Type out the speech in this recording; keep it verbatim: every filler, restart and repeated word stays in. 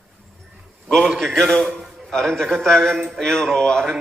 Gobolka Gedo arrinta ka taagan iyaduna waa arrin.